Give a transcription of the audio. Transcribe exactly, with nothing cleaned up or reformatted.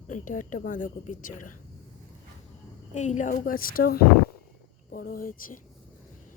এটা একটা বাঁধাকপির চারা। এই লাউ গাছটাও বড় হয়েছে।